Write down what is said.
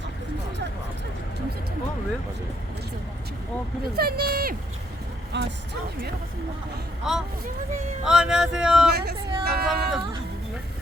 어, 왜요? 어, 그래. 수찬님! 아, 수찬님이요? 아, 안녕하세요. 안녕하세요. 감사합니다. 누구요?